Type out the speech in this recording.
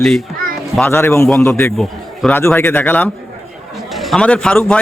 বাজার এবং বন্দর দেখব। তো রাজু ভাইকে দেখালাম। আমাদের ফারুক ভাই।